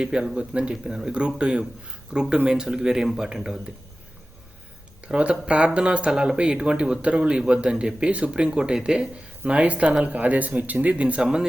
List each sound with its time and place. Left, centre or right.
0.0 s speech: centre
5.0 s speech: right
9.5 s a man's voice: right
11.2 s speech: centre